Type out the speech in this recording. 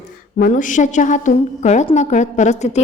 मनुष्याच्या हातून कळत नकळत परिस्थिती.